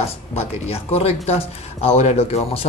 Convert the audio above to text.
Las baterías correctas. Ahora lo que vamos a